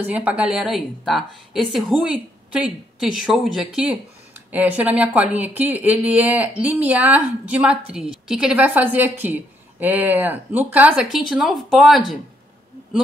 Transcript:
Pra galera aí, tá? Esse Rui Threshold aqui, deixa eu na minha colinha aqui, ele é limiar de matriz. O que que ele vai fazer aqui? No caso aqui, a gente não pode... No